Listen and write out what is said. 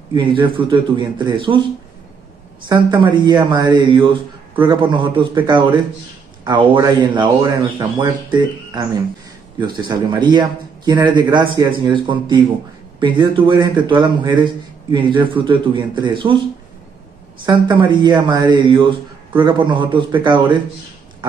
y bendito es el fruto de tu vientre Jesús. Santa María, Madre de Dios, ruega por nosotros pecadores, ahora y en la hora de nuestra muerte. Amén. Dios te salve María, llena eres de gracia, el Señor es contigo. Bendita tú eres entre todas las mujeres, y bendito es el fruto de tu vientre Jesús. Santa María, Madre de Dios, ruega por nosotros pecadores,